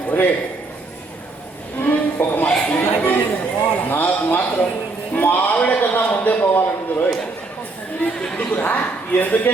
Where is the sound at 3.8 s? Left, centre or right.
Left.